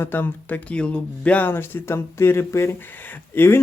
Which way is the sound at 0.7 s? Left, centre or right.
Centre.